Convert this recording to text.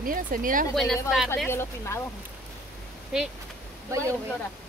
Mira, se mira. Buenas tardes. Sí. Va a llover.